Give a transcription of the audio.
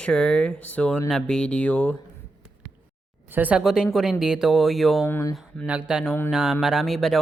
Share soon na video. Sasagutin ko rin dito yung nagtanong na marami ba daw.